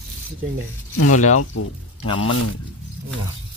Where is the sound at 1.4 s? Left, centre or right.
Left.